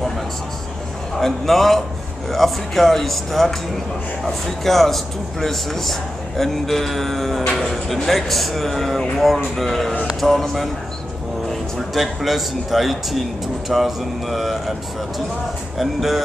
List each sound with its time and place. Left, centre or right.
1.2 s speech: centre
11.9 s speech: centre
15.8 s speech: centre